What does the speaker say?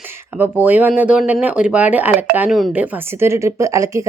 അപ്പോൾ പോയി വന്നതുകൊണ്ട് തന്നെ ഒരുപാട് അലക്കാനും ഉണ്ട്. ഫസ്റ്റത്തെ ഒരു ട്രിപ്പ് അലക്കി.